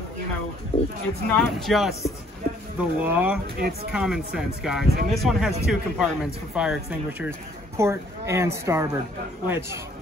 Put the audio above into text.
You know, it's not just the law, it's common sense, guys. And this one has two compartments for fire extinguishers, port and starboard, which